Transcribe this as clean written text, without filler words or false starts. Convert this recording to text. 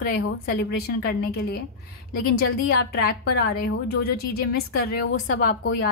रहे हो सेलिब्रेशन करने के लिए, लेकिन जल्दी आप ट्रैक पर आ रहे हो। जो जो चीज़ें मिस कर रहे हो वो सब आपको याद।